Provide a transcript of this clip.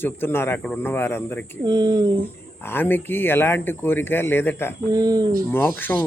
చెప్తున్నారు అక్కడ ఉన్న వారందరికీ. ఆమెకి ఎలాంటి కోరిక లేదట. మోక్షం.